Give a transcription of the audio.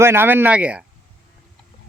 ভাই নামেন না গে।